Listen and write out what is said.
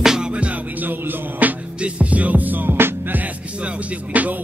But now we no longer. This is your song. Now ask yourself, where did we go?